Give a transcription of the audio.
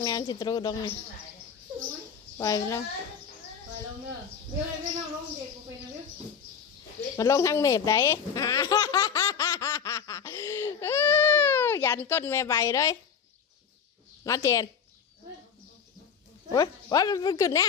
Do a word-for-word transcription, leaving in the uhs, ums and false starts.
แนวจิตรู้ดงนี่ ปล่อยมันลง ไปลงเด้อเดี๋ยวให้พี่น้องลงเด็กกูไปนะเด้อ มันลงทางเมบได้ ยันก้นแม่ใบเลย มาเจน โอ้ยโอ้ยมันขึ้นแน่